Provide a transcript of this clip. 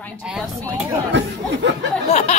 Trying to fuck me.